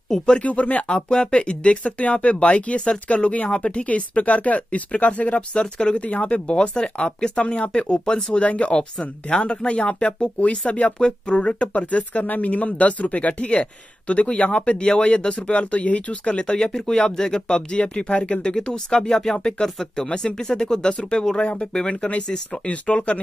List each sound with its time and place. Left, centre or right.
0.4 s speech: left
1.0 s speech: left
5.5 s speech: left
6.0 s speech: left